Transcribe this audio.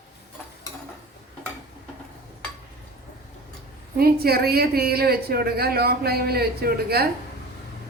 ഇനി ചെറിയ തീയിൽ വെച്ച് കൊടുക്കുക, ലോ ഫ്ലെയിമിൽ വെച്ച് കൊടുക്കുക.